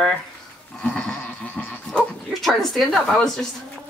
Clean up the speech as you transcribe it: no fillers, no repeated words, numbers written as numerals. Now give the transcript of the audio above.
Oh, you're trying to stand up. I was just...